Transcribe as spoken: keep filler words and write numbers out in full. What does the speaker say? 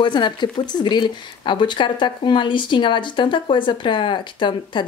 Coisa, né? Porque, putz grile, a Boticário tá com uma listinha lá de tanta coisa pra, que tá, tá.